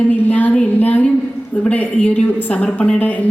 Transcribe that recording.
ഇല്ലാതെ എല്ലാവരും ഇവിടെ ഈ ഒരു സമർപ്പണയുടെ.